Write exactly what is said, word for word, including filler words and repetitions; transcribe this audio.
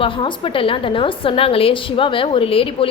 ஹாஸ்பிட்டலில் அந்த நர்ஸ் சொன்னாங்களே, சிவாவை ஒரு லேடி போலீஸ்.